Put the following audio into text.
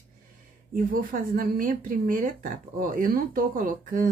E vou fazer na minha primeira etapa. Ó, eu não tô colocando.